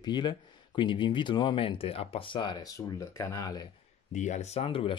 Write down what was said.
Pile. Quindi vi invito nuovamente a passare sul canale di Alessandro, vi